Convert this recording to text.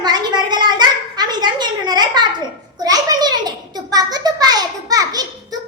வழங்கி வருதலால் தான் அமிழ்தம் என்றுணரற் பாற்று. குறள் 12. துப்பாக்கு துப்பாய துப்பாக்கி.